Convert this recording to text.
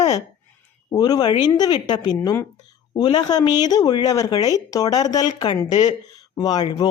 உருவழிந்து விட்ட பின்னும் உலகமீது உள்ளவர்களை தொடர்தல் கண்டு வாழ்வோம்.